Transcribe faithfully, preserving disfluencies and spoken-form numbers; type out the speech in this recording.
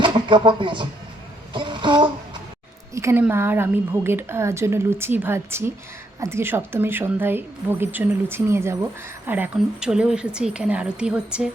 বিজ্ঞাপন দিয়েছি, কিন্তু এখানে মা আর আমি ভোগের জন্য লুচি ভাজছি। আজকে সপ্তমীর সন্ধ্যায় ভোগের জন্য লুচি নিয়ে যাব। আর এখন চলেও এসেছি, এখানে আরতি হচ্ছে।